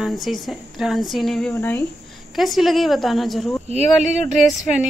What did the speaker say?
प्रांसी ने भी बनाई, कैसी लगी बताना ज़रूर। ये वाली जो ड्रेस पहनी।